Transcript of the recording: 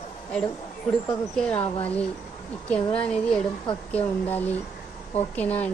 కుడి పక్కకే రావాలి. ఈ కెమెరా అనేది ఎడమ పక్కే ఉండాలి. ఓకేనా?